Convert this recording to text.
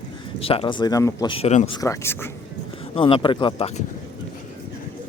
Ще раз зайдемо на площу Ринок з Краківської. Ну, наприклад, так.